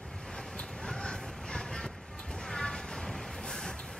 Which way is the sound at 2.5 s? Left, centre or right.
Centre.